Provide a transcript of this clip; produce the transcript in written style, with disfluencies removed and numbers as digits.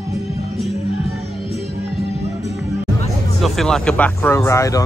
Nothing like a back row ride on.